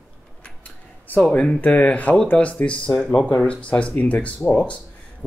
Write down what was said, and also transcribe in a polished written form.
So, and how does this logarithm size index works?